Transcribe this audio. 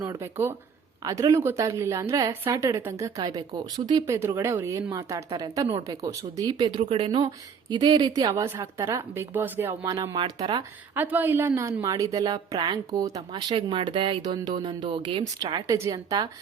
ನೋಡಬೇಕು. ಅದರಲ್ಲೂ ಗೊತ್ತಾಗ್ಲಿಲ್ಲ ಅಂದ್ರೆ ಸ್ಯಾಟರ್ಡೆ ತನಕ ಕಾಯ್ಬೇಕು. ಸುದೀಪ್ ಎದುರುಗಡೆ ಅವ್ರು ಏನ್ ಮಾತಾಡ್ತಾರೆ ಅಂತ ನೋಡ್ಬೇಕು. ಸುದೀಪ್ ಎದುರುಗಡೆನೂ ಇದೇ ರೀತಿ ಆವಾಜ್ ಹಾಕ್ತಾರ, ಬಿಗ್ ಬಾಸ್ಗೆ ಅವಮಾನ ಮಾಡ್ತಾರ, ಅಥವಾ ಇಲ್ಲ ನಾನು ಮಾಡಿದೆಲ್ಲ ಪ್ರ್ಯಾಂಕು, ತಮಾಷೆಗೆ ಮಾಡಿದೆ, ಇದೊಂದು ನಂದು ಗೇಮ್ ಸ್ಟ್ರಾಟಜಿ ಅಂತ.